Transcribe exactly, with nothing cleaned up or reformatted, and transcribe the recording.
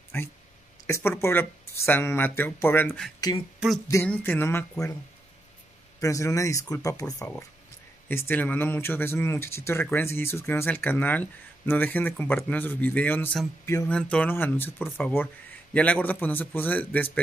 Ay, es por Puebla, San Mateo, Puebla. No, qué imprudente, no me acuerdo. Pero en serio, una disculpa, por favor. Este, les mando muchos besos, mis muchachitos. Recuerden seguir suscribiéndose al canal. No dejen de compartir nuestros videos. No sean piojan todos los anuncios, por favor. Ya la gorda pues no se puso despedir.